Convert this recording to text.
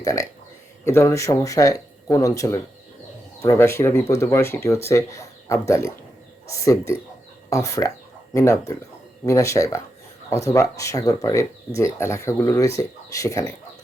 নেয়। এ ধরনের সমস্যায় কোন অঞ্চলের প্রবাসীরা বিপদে পড়ে সেটি হচ্ছে আবদালি, সেবদি, আফরা, মিনা আবদুল্লাহ, মিনা সাইবা অথবা সাগরপাড়ের যে এলাকাগুলো রয়েছে সেখানে।